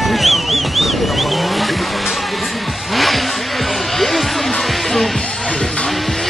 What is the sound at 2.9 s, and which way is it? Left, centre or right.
Music, centre.